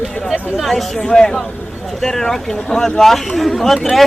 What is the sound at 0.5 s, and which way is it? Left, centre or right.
Speech, centre.